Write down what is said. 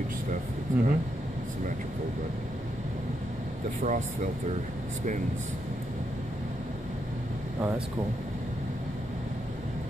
Stuff. It's not symmetrical, but the frost filter spins. Oh, that's cool.